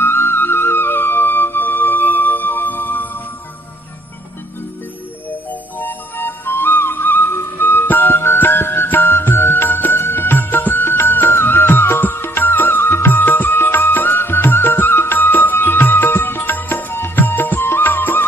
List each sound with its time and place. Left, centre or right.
0.0 s flute: left
5.3 s music: left